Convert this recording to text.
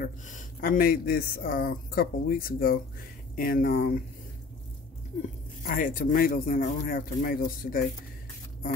I made this a couple weeks ago, and I had tomatoes, and I don't have tomatoes today.